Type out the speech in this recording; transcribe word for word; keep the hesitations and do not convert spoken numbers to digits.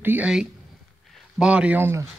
fifty-eight body on the